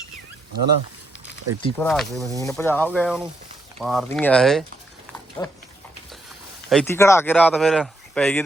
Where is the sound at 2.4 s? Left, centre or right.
Centre.